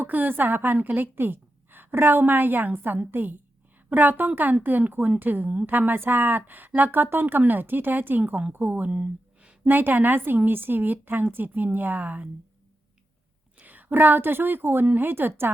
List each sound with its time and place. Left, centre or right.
0.0 s a woman's voice: right
9.6 s a woman's voice: right
13.6 s a woman's voice: right